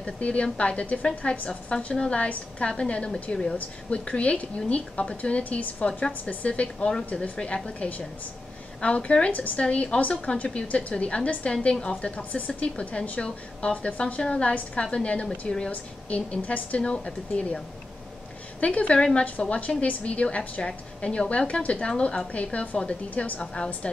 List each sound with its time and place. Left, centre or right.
0.0 s a woman's voice: left
15.2 s speech: centre
15.7 s a woman's voice: left
18.6 s a woman's voice: left